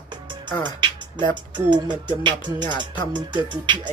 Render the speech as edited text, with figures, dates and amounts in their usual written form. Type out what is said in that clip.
อ่ะแรปกูมันจะมาพังงาดถ้ามึงเจอกูที่ไอ